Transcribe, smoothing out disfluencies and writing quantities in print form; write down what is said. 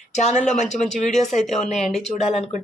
ఛానల్లో మంచి మంచి వీడియోస్ అయితే ఉన్నాయండి, చూడాలనుకుంటే.